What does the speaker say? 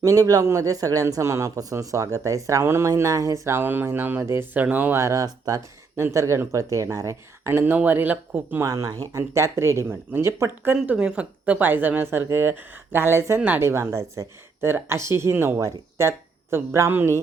Mini ब्लॉगमध्ये सगळ्यांचं मनापासून स्वागत आहे. श्रावण महिना आहे. श्रावण महिन्यामध्ये सणवारं असतात, नंतर गणपती येणार आहे आणि नऊवारीला खूप मान आहे. आणि त्यात रेडीमेड म्हणजे पटकन तुम्ही फक्त पायजम्यासारखं घालायचं, नाडी बांधायचं आहे. तर अशी ही नऊवारी, त्यात ब्राह्मणी.